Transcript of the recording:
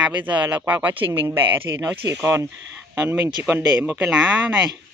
Bây giờ là qua quá trình mình bẻ thì nó chỉ còn, mình chỉ còn để một cái lá này.